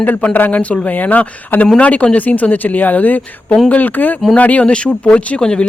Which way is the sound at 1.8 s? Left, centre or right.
Left.